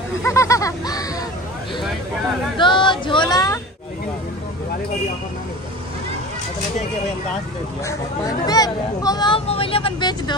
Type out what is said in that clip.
दो झोला। मोबाइल अपन बेच दो।